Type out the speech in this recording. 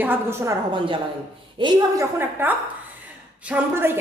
জেহাদ ঘোষণার আহ্বান জানালেন। এইভাবে যখন একটা সাম্প্রদায়িক।